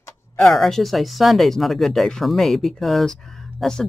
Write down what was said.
Or I should say Sunday's not a good day for me because that's the